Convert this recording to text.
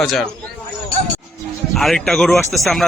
হাজার। আরেকটা গরু আসতেছে, আমরা।